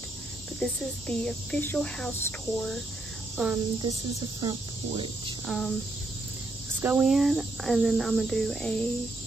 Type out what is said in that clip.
But this is the official house tour. This is the front porch. Let's go in and then I'm gonna do a